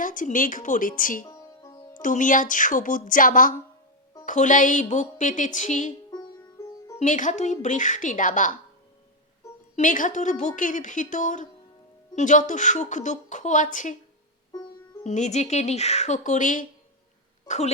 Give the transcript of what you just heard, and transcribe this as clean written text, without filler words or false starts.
আজ মেঘ পড়েছি, তুমি আজ সবুজ জামা, খোলা এই বুক পেতেছি, মেঘা তুই বৃষ্টি নামা। মেঘা তোর বুকের ভিতর যত সুখ দুঃখ আছে, নিজেকে নিঃস্ব করে খুলে।